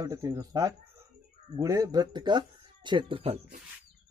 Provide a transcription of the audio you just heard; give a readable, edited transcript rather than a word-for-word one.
360 गुणे वृत्त का क्षेत्रफल।